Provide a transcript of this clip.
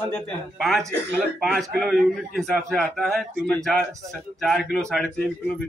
देते हैं? 5 kilo unit के हिसाब से आता है, तो मैं 4 किलो 3.5 किलो भी।